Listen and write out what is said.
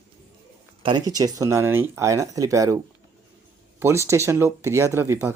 తనిఖీ చేస్తున్నానని ఆయన తెలిపారు. పోలీస్ స్టేషన్లో ఫిర్యాదుల విభాగం.